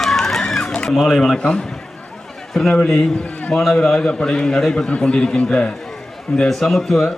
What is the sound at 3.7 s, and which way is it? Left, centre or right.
Speech, centre.